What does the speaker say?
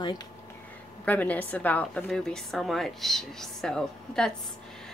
Like, reminisce about the movie so much. So that's